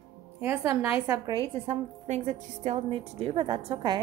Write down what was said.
It has some nice upgrades and some things that you still need to do, but that's okay.